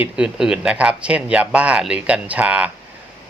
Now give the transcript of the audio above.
ดอื่นๆนะครับ เช่นยาบ้าหรือกัญชา